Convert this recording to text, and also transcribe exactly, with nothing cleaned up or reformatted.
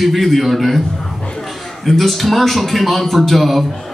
T V the other day, and this commercial came on for Dove.